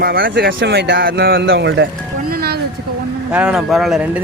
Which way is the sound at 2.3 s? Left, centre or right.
Right.